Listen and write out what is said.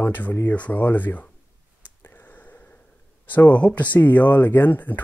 Bountiful year for all of you. So I hope to see you all again in